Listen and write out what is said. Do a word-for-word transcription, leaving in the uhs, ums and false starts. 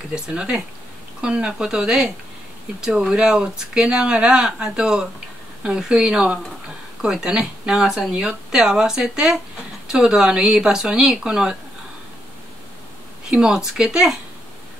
ですので、こんなことで一応裏をつけながら、あと杭のこういったね長さによって合わせて、ちょうどあのいい場所にこの紐をつけて。